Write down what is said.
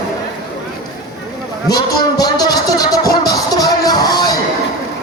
নতুন বন্দোবস্ত যতক্ষণ বাস্তবায়ন না হয়।